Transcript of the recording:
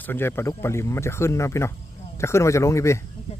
ส่วนใหญ่ปลาดุกปลาลิมมันจะขึ้นนะพี่เนาะจะขึ้นว่าจะลงนี่พี่ มันจะ